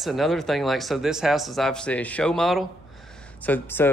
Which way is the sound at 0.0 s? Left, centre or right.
Centre.